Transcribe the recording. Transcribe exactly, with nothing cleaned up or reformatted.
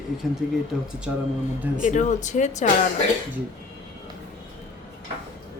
এখান থেকে এটা হচ্ছে চার আনার মধ্যে আছে। এটা হচ্ছে চার আনা। জি।